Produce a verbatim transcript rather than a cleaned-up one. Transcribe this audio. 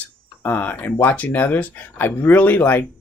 uh, and watching others. I really like.